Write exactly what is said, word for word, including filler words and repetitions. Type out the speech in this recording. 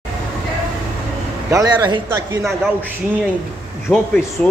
Galera, a gente tá aqui na Gauchinha, em João Pessoa.